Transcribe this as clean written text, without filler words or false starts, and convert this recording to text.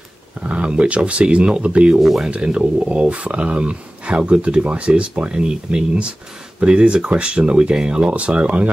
Which obviously is not the be-all and end-all of how good the device is by any means, but it is a question that we're getting a lot, so I'm